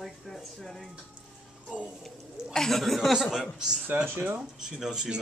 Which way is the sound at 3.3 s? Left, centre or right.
Centre.